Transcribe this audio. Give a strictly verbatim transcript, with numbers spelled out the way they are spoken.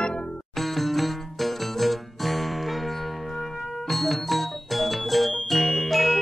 (no speech)